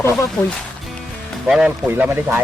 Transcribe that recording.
เพราะว่าปุ๋ย เพราะเราปุ๋ยเราไม่ได้ใช้